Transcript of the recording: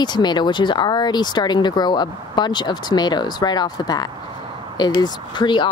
Tomato, which is already starting to grow a bunch of tomatoes right off the bat. It is pretty